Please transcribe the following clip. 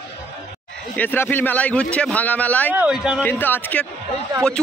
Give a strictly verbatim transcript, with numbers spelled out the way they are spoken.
এসরাফিল মেলায় ঘুরছে, ভাঙা মেলায়, কিন্তু আজকে প্রচুর।